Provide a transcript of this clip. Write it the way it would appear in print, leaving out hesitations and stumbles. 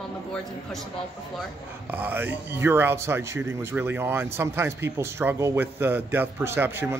On the boards and push the ball up the floor. Your outside shooting was really on. Sometimes people struggle with the depth perception.